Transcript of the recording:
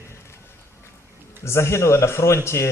Загинули на фронті.